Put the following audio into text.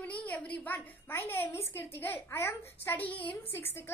Evening everyone. My name is Kirtigai. I am studying in 6th class.